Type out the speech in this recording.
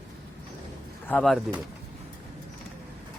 খাবার দিবেন।